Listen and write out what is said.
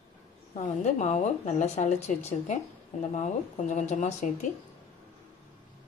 நான் வந்து மாவு நல்லா சலிச்சு வச்சுருக்கேன். அந்த மாவு கொஞ்சம் கொஞ்சமாக சேர்த்தி.